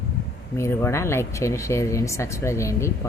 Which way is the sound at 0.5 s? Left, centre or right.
Centre.